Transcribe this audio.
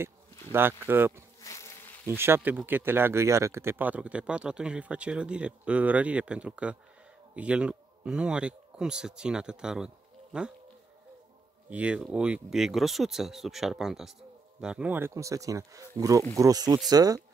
Dacă din 7 buchete leagă iară câte 4, câte 4, atunci vei face rărire, pentru că el nu are cum să țină atâta rod. Da? E grosuță sub șarpanta asta, dar nu are cum să țină. Grosuță.